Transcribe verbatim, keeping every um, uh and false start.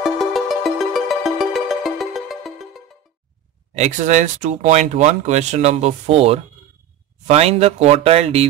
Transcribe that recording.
Exercise two point one, question number four. Find the quartile deviation.